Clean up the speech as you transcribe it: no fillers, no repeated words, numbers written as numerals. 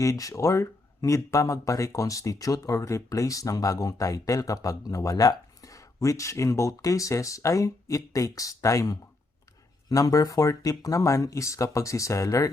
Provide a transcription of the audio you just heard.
Or need pa magpa-reconstitute or replace ng bagong title kapag nawala, which in both cases ay it takes time. Number 4 tip naman is kapag si seller